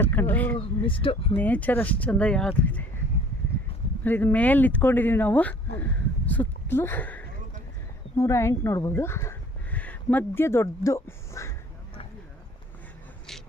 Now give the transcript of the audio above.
ಕಣ್ರಿ. Mist. Nature ಅಷ್ಟು ಚಂದ ಯಾವುದು ಇದೆ ನೋಡಿ. ಇದು ಮೇಲೆ ನಿಂತ್ಕೊಂಡಿದ್ದೀವಿ ನಾವು. ಸುತ್ತಲೂ 108 ನೋಡ್ಬೋದು. ಮಧ್ಯೆ ದೊಡ್ಡದು.